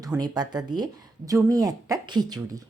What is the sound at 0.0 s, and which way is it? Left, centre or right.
A woman's voice, centre.